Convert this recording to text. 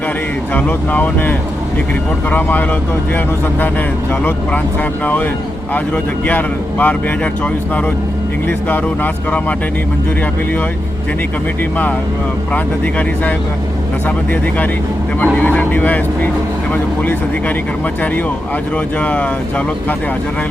અધિકારી ઝાલોદ નાઓને એક રિપોર્ટ કરવામાં આવેલો હતો, જે અનુસંધાને ઝાલોદ પ્રાંત સાહેબ નાઓએ આજ રોજ 11/12/2024ના રોજ ઇંગ્લિશ દારૂ નાશ કરવા માટેની મંજૂરી આપેલી હોય, જેની કમિટીમાં પ્રાંત અધિકારી સાહેબ, નશાબંધી અધિકારી તેમજ ડિવિઝન ડીવાયએસપી તેમજ પોલીસ અધિકારી કર્મચારીઓ આજરોજ ઝાલોદ ખાતે હાજર રહેલા.